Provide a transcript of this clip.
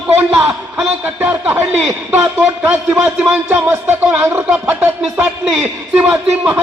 कोंडला, खाना कट्ट्यावर काढली, दात ओठ शिवाजी मांच्या मस्तकावर अंगरखा फाटत निसाटली. शिवाजी.